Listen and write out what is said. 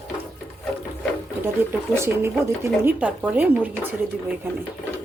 এটা দিয়ে একটু কষিয়ে নিব 2-3 মিনিট, তারপরে মুরগি ছেড়ে দিব এখানে।